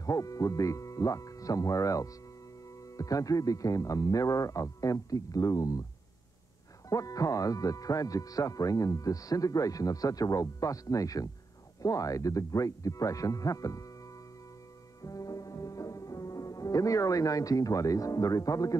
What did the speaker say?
Hoped would be luck somewhere else. The country became a mirror of empty gloom. What caused the tragic suffering and disintegration of such a robust nation? Why did the Great Depression happen? In the early 1920s, the Republican